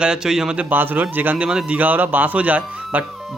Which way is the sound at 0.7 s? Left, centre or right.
Right.